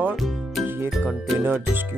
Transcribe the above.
और ये कंटेनर जिसके।